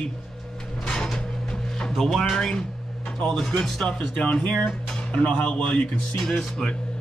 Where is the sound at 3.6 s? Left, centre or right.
Centre.